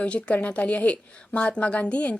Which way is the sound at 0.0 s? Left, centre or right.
Left.